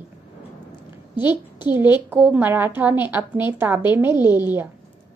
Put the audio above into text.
ये किले को मराठा ने अपने ताबे में ले लिया।